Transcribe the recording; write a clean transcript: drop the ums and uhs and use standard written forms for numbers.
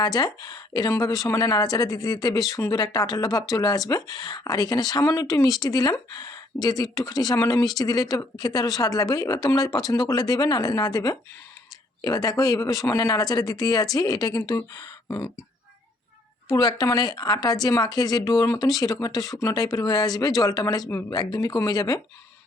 যায়। এরমভাবে সমানে নাড়াচাড়া দিতে দিতে বেশ সুন্দর একটা আঠালো ভাব চলে আসবে। আর এখানে সামান্য একটু মিষ্টি দিলাম, যেহেতু একটুখানি সামান্য মিষ্টি দিলে এটা খেতে আরও স্বাদ লাগবে। এবার তোমরা পছন্দ করলে দেবে, নাহলে না দেবে। এবার দেখো এইভাবে সমানে নাড়াচাড়া দিতেই আছি। এটা কিন্তু পুরো একটা মানে আটা যে মাখে যে ডোর মতন সেরকম একটা শুকনো টাইপের হয়ে আসবে, জলটা মানে একদমই কমে যাবে।